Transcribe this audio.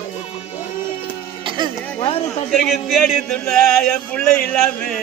எனக்கு தேடி துண்ண என் புள்ள இல்லாம.